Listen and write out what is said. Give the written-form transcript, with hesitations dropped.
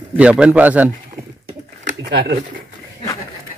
Diapain Pak Hasan? Digaruk.